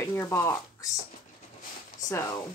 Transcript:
In your box. So.